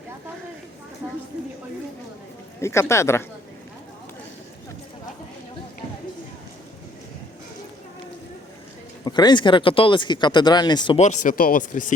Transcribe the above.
І катедра. Український греко-католицький катедральний собор Святого Воскресіння.